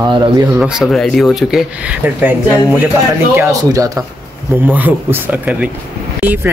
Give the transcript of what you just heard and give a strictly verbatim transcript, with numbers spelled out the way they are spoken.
और अभी हम लोग सब रेडी हो चुके, फिर पहन के मुझे पता नहीं क्या सूझा था, मम्मा गुस्सा कर रही।